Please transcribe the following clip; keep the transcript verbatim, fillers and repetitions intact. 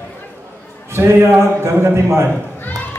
Shreya Galgatimath.